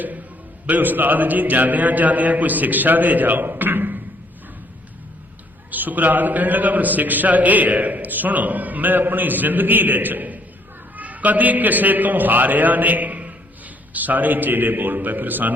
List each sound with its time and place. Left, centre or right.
0.7 s a man's voice: right
5.7 s a man's voice: right